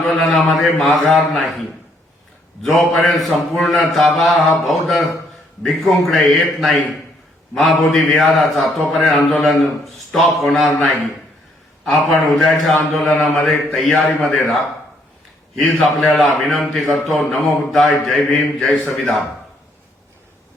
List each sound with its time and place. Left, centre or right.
0.1 s speech: centre
2.6 s speech: centre
11.9 s speech: centre